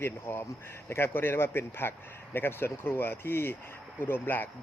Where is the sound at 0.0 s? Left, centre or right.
Left.